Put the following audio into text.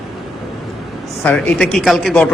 Sir, এটা কি কালকে?